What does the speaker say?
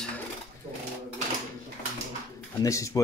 And this is where